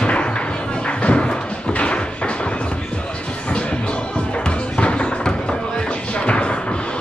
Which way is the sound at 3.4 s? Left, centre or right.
Left.